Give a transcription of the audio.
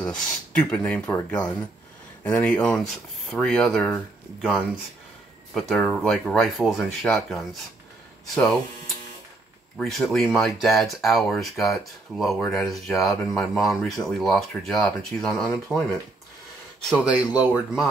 Is a stupid name for a gun. And then he owns three other guns, but they're like rifles and shotguns. So recently my dad's hours got lowered at his job, and my mom recently lost her job, and she's on unemployment. So they lowered mine.